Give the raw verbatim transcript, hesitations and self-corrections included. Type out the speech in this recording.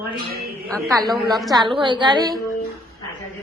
આ કાલનો વ્લોગ ચાલુ હોય ગાડી.